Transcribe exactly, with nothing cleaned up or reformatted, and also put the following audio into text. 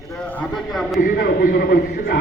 Abo.